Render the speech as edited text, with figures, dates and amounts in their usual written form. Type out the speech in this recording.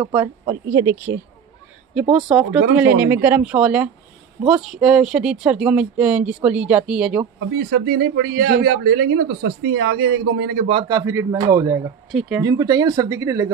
ऊपर। और ये देखिए, ये बहुत सॉफ्ट होती है लेने में, गर्म शॉल है, बहुत शदीद सर्दियों में जिसको ली जाती है। जो अभी सर्दी नहीं पड़ी है, अभी आप ले लेंगे ना तो सस्ती है, आगे 1-2 महीने के बाद काफी रेट महंगा हो जाएगा। ठीक है, जिनको चाहिए ना सर्दी के लिए लेकर।